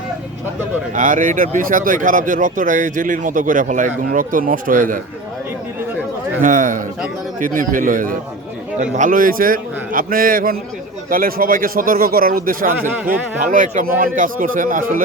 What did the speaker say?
শব্দ করে। আর এইটার বিষ এতই খারাপ যে রক্তটাকে জেলির মতো করে ফেলায়, একদম রক্ত নষ্ট হয়ে যায়। হ্যাঁ, কিডনি ফেল হয়ে যায়। যাক, ভালো হয়েছে। আপনি এখন তাহলে সবাইকে সতর্ক করার উদ্দেশ্যে আনছেন, খুব ভালো একটা মহান কাজ করছেন আসলে।